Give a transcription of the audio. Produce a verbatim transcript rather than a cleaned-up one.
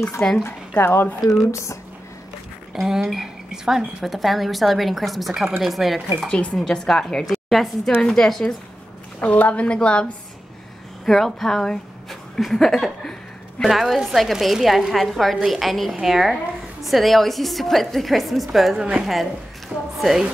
Easton got all the foods, and it's fun for the family. We're celebrating Christmas a couple days later because Jason just got here. Jess is doing the dishes, loving the gloves, girl power. When I was like a baby, I had hardly any hair, so they always used to put the Christmas bows on my head. So you